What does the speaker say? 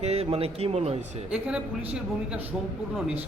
মানে কি মনে হয়েছে? এখানে পুলিশের ভূমিকা সম্পূর্ণ।